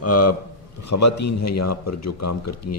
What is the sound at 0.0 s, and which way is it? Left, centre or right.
A man's voice, left.